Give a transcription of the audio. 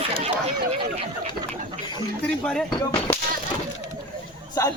திரும்பி பாரு. சார்.